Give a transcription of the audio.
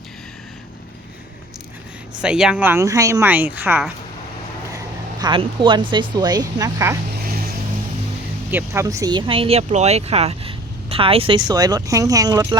ใส่ยางหลังให้ใหม่ค่ะ ผานพวนสวยๆนะคะ เก็บทำสีให้เรียบร้อยค่ะ ท้ายสวยๆ รถแห้งๆ รถ